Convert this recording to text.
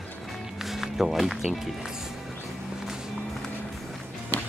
今日はいい天気です。